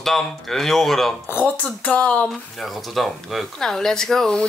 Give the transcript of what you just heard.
Rotterdam. Kan je niet horen dan? Rotterdam. Ja, Rotterdam. Leuk. Nou, let's go. We